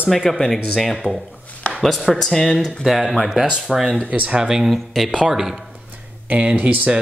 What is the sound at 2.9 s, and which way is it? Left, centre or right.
Speech, centre.